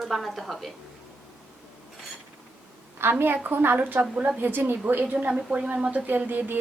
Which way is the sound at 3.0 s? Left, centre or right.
Right.